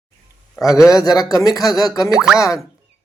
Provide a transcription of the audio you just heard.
अगं जरा कमी खा ग, कमी खा.